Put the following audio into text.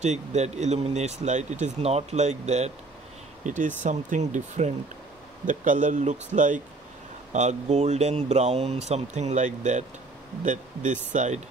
Stick that illuminates light. It is not like that. It is something different. The color looks like a golden brown, something like that, that this side.